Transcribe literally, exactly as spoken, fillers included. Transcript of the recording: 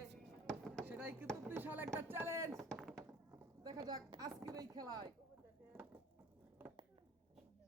সেটাই কিন্তু বিশাল একটা চ্যালেঞ্জ। দেখা যাক আজকের এই খেলায়।